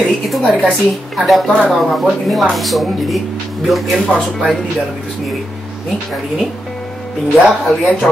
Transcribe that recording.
Itu nggak dikasih adaptor atau apapun, ini langsung jadi built-in power supply-nya di dalam itu sendiri. Nih kali ini tinggal kalian coba.